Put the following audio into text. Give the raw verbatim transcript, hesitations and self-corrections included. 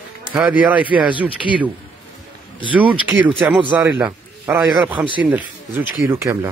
هذه راهي فيها زوج كيلو، زوج كيلو تاع موتزاريلا، راهي غير بخمسين ألف، زوج كيلو كاملة.